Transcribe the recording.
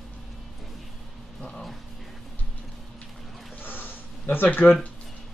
Uh-oh. That's a good...